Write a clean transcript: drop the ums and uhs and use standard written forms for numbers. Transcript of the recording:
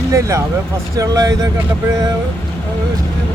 ഇല്ല, അത് ഫസ്റ്റുള്ള ഇത് കണ്ടപ്പോഴേ.